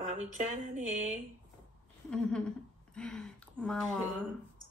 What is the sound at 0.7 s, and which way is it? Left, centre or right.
Mantra, centre.